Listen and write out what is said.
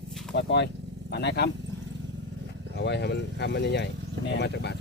ปล่อยปลานายคำ เอาไว้ให้มันคำมันใหญ่ๆ แม่น ประมาณจักบาท